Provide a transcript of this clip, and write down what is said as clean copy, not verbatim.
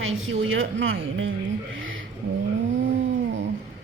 คิวเยอะหน่อยนึง โอ้